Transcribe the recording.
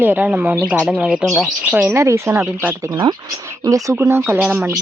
கிளியராக நம்ம வந்து கார்டன் வந்துட்டோங்க. ஸோ என்ன ரீசன் அப்படின்னு பார்த்துட்டிங்கன்னா, இங்கே சுகுணா கல்யாண மண்டபம்.